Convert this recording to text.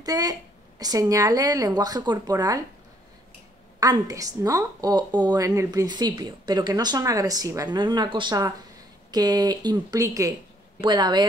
Señales, lenguaje corporal antes, ¿no? O en el principio, pero que no son agresivas, no es una cosa que implique pueda haber.